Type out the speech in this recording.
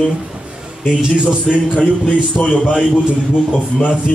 In Jesus' name, can you please turn your Bible to the book of Matthew?